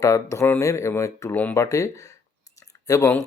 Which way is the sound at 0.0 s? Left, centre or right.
Left.